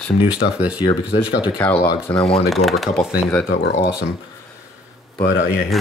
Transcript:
Some new stuff this year because I just got their catalogs and I wanted to go over a couple things I thought were awesome. But yeah,